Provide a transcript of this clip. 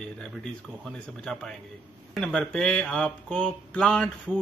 Diabetes को होने से बचा पाएंगे। नंबर पे आपको प्लांट फूड।